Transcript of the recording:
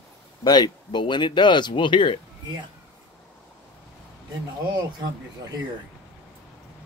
Babe, but when it does, we'll hear it. Yeah. Then the oil companies are here.